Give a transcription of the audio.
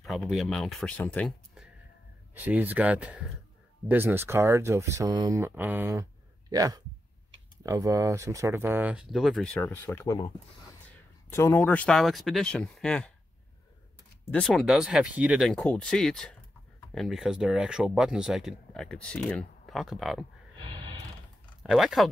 Probably a mount for something. See, he's got business cards of some, some sort of a delivery service like Limo. So an older style Expedition, yeah. This one does have heated and cooled seats, and because there are actual buttons, I could see and talk about them. I like how